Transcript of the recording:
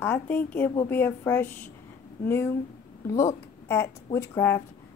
I think it will be a fresh new look at witchcraft.